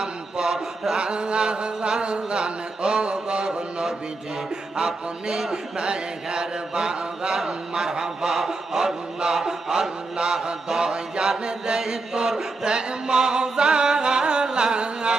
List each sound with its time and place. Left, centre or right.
0.0 s chant: centre
4.7 s chant: centre
10.7 s mantra: centre